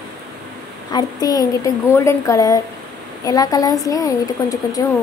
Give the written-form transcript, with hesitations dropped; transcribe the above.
அடுத்து என்கிட்ட golden colour, எல்லா கலர்ஸ்லேயும் என்கிட்ட கொஞ்சம் கொஞ்சம்.